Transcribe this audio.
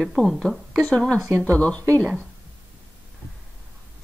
Punto, que son unas 102 filas.